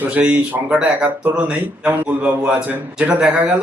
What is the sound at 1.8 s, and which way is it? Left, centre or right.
Speech, right.